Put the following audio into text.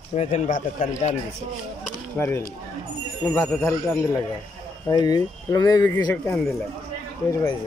তুমি ভাতের থালি টান দিছে মারিল, ভাতের থালি টান দিলে মেবি কৃষক টান দিলে। পাইছে।